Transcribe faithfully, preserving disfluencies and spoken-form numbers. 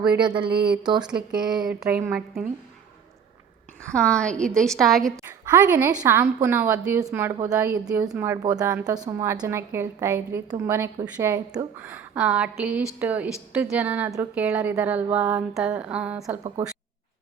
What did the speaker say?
ವೀಡಿಯೋದಲ್ಲಿ ತೋರಿಸ್ಲಿಕ್ಕೆ ಟ್ರೈ ಮಾಡ್ತೀನಿ. ಇದು ಇಷ್ಟ ಆಗಿತ್ತು. ಹಾಗೆಯೇ ಶಾಂಪು ನಾವು ಅದು ಯೂಸ್ ಮಾಡ್ಬೋದಾ, ಇದು ಯೂಸ್ ಮಾಡ್ಬೋದಾ ಅಂತ ಸುಮಾರು ಜನ ಕೇಳ್ತಾಯಿದ್ರಿ. ತುಂಬಾ ಖುಷಿ ಆಯಿತು. ಅಟ್ಲೀಸ್ಟ್ ಇಷ್ಟು ಜನನಾದರೂ ಕೇಳೋರಿದ್ದಾರಲ್ವಾ ಅಂತ ಸ್ವಲ್ಪ ಖುಷಿ.